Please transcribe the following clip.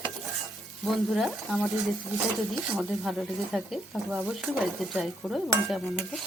বন্ধুরা, আমার এই রেসিপিটা যদি তোমাদের ভালো লেগে থাকে, তাহলে অবশ্যই বাড়িতে ট্রাই করো এবং কেমন হলো।